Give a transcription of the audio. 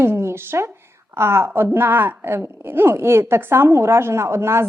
Сильніше, а одна, ну і так само уражена одна.